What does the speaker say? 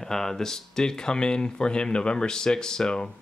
This did come in for him November 6th, so